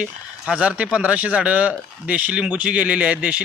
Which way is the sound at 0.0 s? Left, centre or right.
Centre.